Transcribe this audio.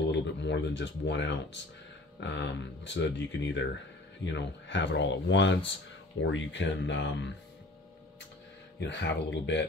A little bit more than just 1 ounce, so that you can either, you know, have it all at once, or you can, you know, have a little bit.